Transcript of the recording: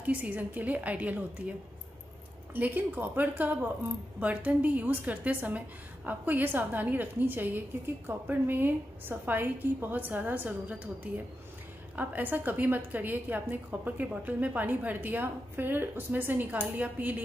की सीज़न के लिए आइडियल होती है। लेकिन कॉपर का बर्तन भी यूज़ करते समय आपको ये सावधानी रखनी चाहिए, क्योंकि कॉपर में सफाई की बहुत ज़्यादा ज़रूरत होती है। आप ऐसा कभी मत करिए कि आपने कॉपर के बॉटल में पानी भर दिया, फिर उसमें से निकाल लिया, पी लिया।